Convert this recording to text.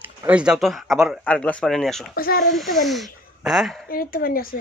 এই যাও তো, আবার আর গ্লাস পানি নিয়ে আসো। ও স্যার, এনে তো পানি। হ্যাঁ। এনে তো পানি আছে।